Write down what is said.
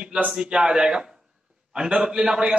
Plus सी क्या आ जाएगा, under root लेना पड़ेगा।